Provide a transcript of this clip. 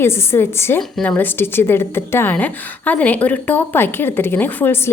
Pieces വെച്ച് നമ്മൾ stitch ചെയ്തെടുത്തിട്ടാണ് അതിനെ ഒരു ടോപ്പാക്കി എടുത്തിരിക്കുന്നത്. ഫുൾ.